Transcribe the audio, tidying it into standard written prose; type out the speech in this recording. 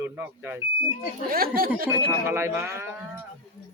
ดนนอกใจ ไปทำอะไรมา